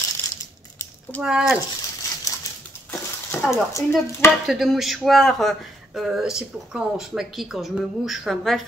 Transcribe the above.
Voilà. Alors, une boîte de mouchoirs, c'est pour quand on se maquille, quand je me mouche, enfin bref.